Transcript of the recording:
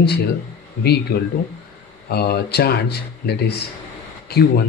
Potential V equal to charge, that is Q1.